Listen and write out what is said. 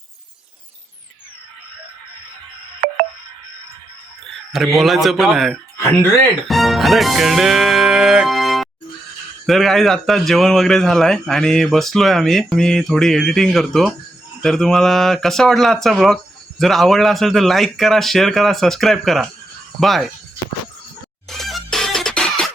अरे, बोलायचं पण आहे. 100. अरे कडक. तर काही आता जेवण वगैरे झालंय आणि बसलोय आम्ही. मी थोडी एडिटिंग करतो. तर तुम्हाला कसा वाटला आजचा ब्लॉग? जर आवडला असेल तर लाईक करा, शेअर करा, सबस्क्राईब करा. बाय.